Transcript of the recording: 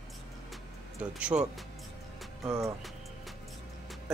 The truck.